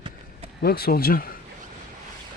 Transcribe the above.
Bak solucan.